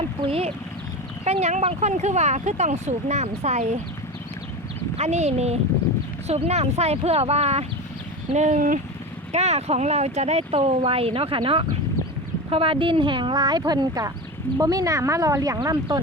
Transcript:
ปุ๋ย เป็นหยังบางคนคือว่าคือต้องสูบน้ำใส่ อันนี้นี่ สูบน้ำใส่เพื่อว่า หนึ่ง กล้าของเราจะได้โตไวเนาะค่ะเนาะ เพราะว่าดินแห้งหลายเพิ่นกะบ่มีน้ำมาหล่อเลี้ยงลำต้น